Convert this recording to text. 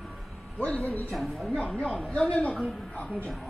我以为你讲你要尿尿呢，要尿尿跟阿公讲哦。